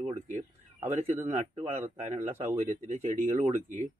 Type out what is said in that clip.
കൊടുക്കുകയും അവർക്കിത് നട്ട് വളർത്താനുള്ള സൗകര്യത്തിൽ ചെടികൾ കൊടുക്കുകയും.